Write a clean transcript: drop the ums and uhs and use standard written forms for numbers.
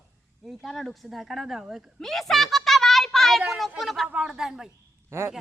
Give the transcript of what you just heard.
এই কাটা ঢুকছে, দা কাটা দাও। মিছা কথা ভাই, পায়ে কোনো কোনো পাউডার দেন ভাই। হ্যাঁ।